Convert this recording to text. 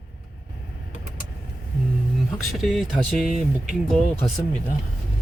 확실히 다시 묶인 것 같습니다.